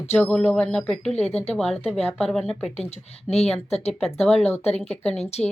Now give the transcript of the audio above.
ఉద్యోగంలో అన్నా పెట్టు, లేదంటే వాళ్ళతో వ్యాపారం అన్నా పెట్టించు. నీ ఎంతటి పెద్దవాళ్ళు అవుతారు ఇంకెక్కడి నుంచి.